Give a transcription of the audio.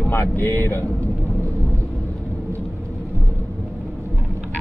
Madeira.